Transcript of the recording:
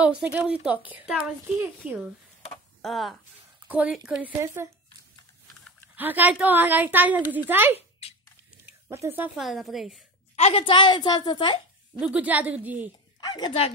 Chegamos em Tóquio. Tá, mas o que é aquilo? Ah, com licença. Hakaito, Hakaitai, Hakaitai. Mas só fala japonês. No cuidado de.